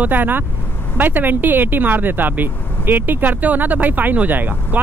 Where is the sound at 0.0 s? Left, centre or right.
Right.